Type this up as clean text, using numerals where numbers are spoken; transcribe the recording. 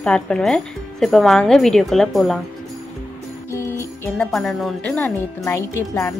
Start பண்ணுவேன். So இப்போ வாங்க வீடியோக்குள்ளே போகலாம். என்ன பண்ணணுன்ட்டு நான் நேற்று நைட்டே பிளான்.